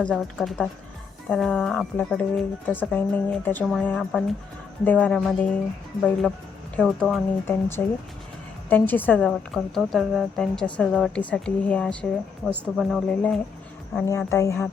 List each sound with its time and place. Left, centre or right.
0.0 s speech: centre
6.7 s speech: centre